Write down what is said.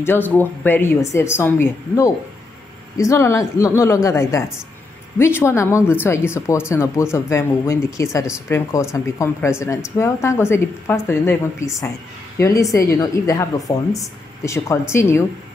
Just go bury yourself somewhere. No, it's no longer like that. Which one among the two are you supporting, or both of them will win the case at the Supreme Court and become president? Well, thank God said the pastor did not even pick side. He only said, if they have the funds, they should continue.